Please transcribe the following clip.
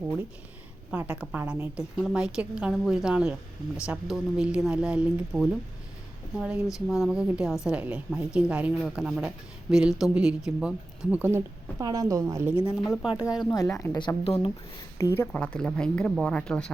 കൂടി പാട്ടൊക്കെ പാടാനായിട്ട്. നമ്മൾ മൈക്കൊക്കെ കാണുമ്പോൾ ഒരിതാണല്ലോ, നമ്മുടെ ശബ്ദമൊന്നും വലിയ നല്ലതല്ലെങ്കിൽ പോലും നമ്മളിങ്ങനെ ചുമ്മാ നമുക്ക് കിട്ടിയ അവസരമല്ലേ, മൈക്കും കാര്യങ്ങളുമൊക്കെ നമ്മുടെ വിരൽത്തുമ്പിലിരിക്കുമ്പം നമുക്കൊന്ന് പാടാൻ തോന്നും. അല്ലെങ്കിൽ നമ്മൾ പാട്ടുകാരൊന്നുമല്ല, എൻ്റെ ശബ്ദമൊന്നും തീരെ കൊള്ളത്തില്ല, ഭയങ്കര ബോറായിട്ടുള്ള.